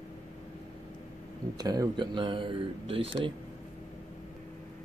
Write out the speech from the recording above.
Okay, we've got no DC.